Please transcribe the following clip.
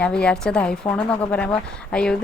ഞാൻ വിചാരിച്ചത് ഐഫോൺ എന്നൊക്കെ പറയുമ്പോൾ അയ്യോ.